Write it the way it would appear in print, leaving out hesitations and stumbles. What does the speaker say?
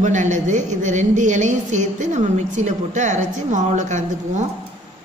நல்லது. இது ரெண்டு இலையும் சேர்த்து நம்ம மிக்சியில் போட்டு அரைச்சி மாவில் கலந்துக்குவோம்.